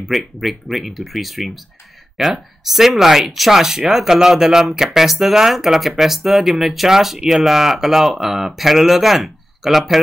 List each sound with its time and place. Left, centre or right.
0.1 s speech: centre